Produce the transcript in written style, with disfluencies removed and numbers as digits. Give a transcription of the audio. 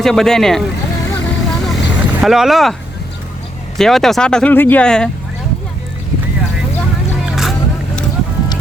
છે બધાને. Hello hello, જેવા તો સાટા ચાલુ થઈ ગયા છે.